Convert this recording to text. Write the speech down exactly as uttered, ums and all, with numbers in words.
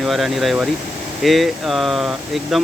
शनिवारी आणि रविवारी हे अ, एकदम.